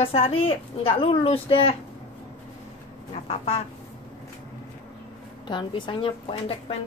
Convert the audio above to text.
Sari nggak lulus deh, nggak apa-apa. Daun pisangnya pendek-pendek.